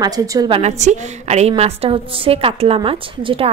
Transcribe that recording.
মাছের ঝোল বানাচ্ছি। আর এই মাছটা হচ্ছে কাতলা মাছ, যেটা।